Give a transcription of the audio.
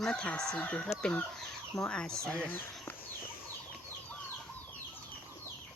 มาถ่าฉีดอยู่ เลาเป็นหมออาสา